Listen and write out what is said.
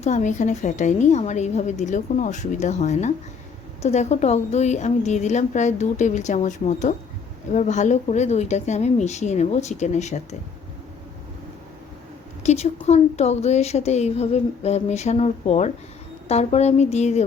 তো আমি এখানে ফেটাইনি, আমার এইভাবে দিলেও কোনো অসুবিধা হয় না। তো দেখো টক দই আমি দিয়ে দিলাম প্রায় 2 টেবিল চামচ মতো। এবার ভালো করে দইটাকে আমি মিশিয়ে নেব চিকেনের সাথে। কিছুক্ষণ টক দইয়ের সাথে এইভাবে মেশানোর পর তারপরে আমি দিয়ে দেব।